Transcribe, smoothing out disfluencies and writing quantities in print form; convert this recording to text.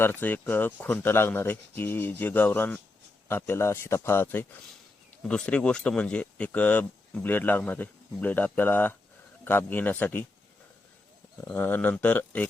प्रकारचं एक खुंट लागणार आहे की जे गावरान आपल्याला सीताफळाचं आहे. दुसरी गोष्ट म्हणजे एक ब्लेड लागणार आहे, ब्लेड आपल्याला काप घेण्यासाठी. नंतर एक.